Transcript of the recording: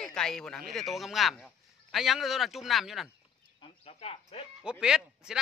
ไก่พุ่นน่ะ มีแต่โตงามๆ อันหยังตัวนั้นจุ่มน้ำอยู่นั่น โอ้ เป็ด สิไ